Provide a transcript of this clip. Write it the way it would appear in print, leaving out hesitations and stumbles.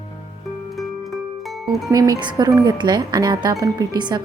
तूप मी मिक्स करून घेतलं आहे आणि आता आपण पिठी साखर.